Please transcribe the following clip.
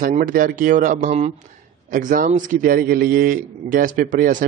Assignment तैयार किए और अब हम एग्ज़ाम्स की तैयारी के लिए गैस पेपर या।